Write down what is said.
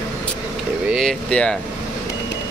Qué bestia.